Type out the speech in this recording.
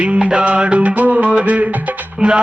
திண்டாடும் போது.